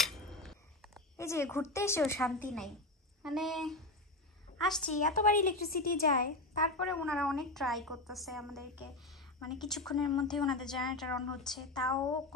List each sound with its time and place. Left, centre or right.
0.0 s a sound: centre
3.2 s a woman's voice: centre
5.2 s a woman's voice: left
6.8 s a woman's voice: centre